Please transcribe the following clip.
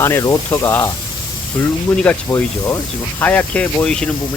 안에 로터가 줄무늬 같이 보이죠. 지금 하얗게 보이시는 부분이.